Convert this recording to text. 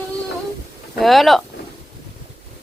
เออลูก